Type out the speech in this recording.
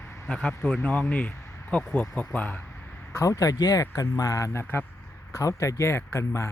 นะครับ ตัวน้องนี่ก็ขวบกว่าๆเขาจะแยกกันมานะครับ เขาจะแยกกันมา